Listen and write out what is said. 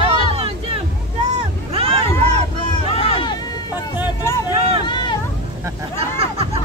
Jump! Run! Run! Faster, faster!